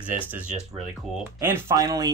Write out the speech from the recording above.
Exist is just really cool. And finally,